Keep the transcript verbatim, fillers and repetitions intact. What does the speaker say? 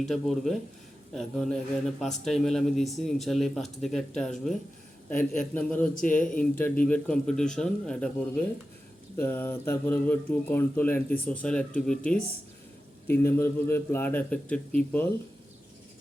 পড়বে। এখন এখানে পাঁচটা ইমেল আমি দিচ্ছি, ইনশাল্লাহ এই পাঁচটা থেকে একটা আসবে। এক নম্বর হচ্ছে inter debate competition, এটা পড়বে। তারপরে পড়বে to control anti social activities. তিন নম্বরে পড়বে flood affected people.